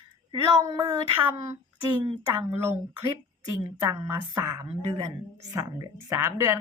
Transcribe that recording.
ลงมือทำจริงจังลงคลิปจริงจังมา 3 เดือน 3 เดือน 3 เดือน